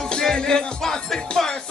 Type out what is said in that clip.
Why I spit fire?